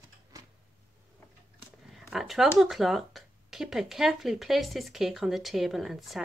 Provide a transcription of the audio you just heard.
At 12 o'clock, Kipper carefully placed his cake on the table and sat